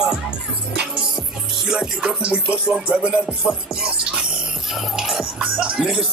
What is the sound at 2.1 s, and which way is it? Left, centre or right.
Speech, right.